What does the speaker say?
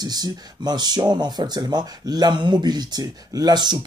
Ici mentionne en fait seulement la mobilité, la souplesse.